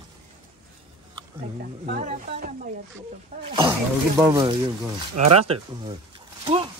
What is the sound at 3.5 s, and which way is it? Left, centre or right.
Speech, centre.